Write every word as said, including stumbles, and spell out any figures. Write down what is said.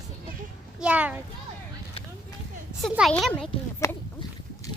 Yeah. Since I am making a video.